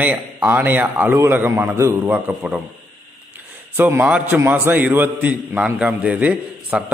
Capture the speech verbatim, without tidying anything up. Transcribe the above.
ஆணைய அலுவலகமானது உருவாக்கப்படும். So March மாதம் இருபத்தி நான்காம் தேதி சட்ட.